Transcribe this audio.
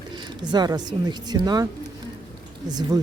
Зараз у них ціна.